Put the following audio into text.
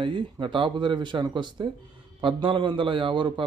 ఇంకా టాప్ ధర విషయానికి వస్తే 1450 రూపాయలు.